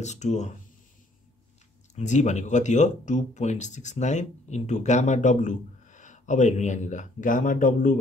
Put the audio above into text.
To G भनेको कति हो? 2.69 into gamma W। अब हेर्नु यहाँनिर गामा डब्लु।